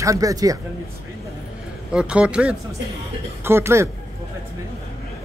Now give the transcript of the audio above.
شحال بعتيها؟ Côtelette. Côtelette.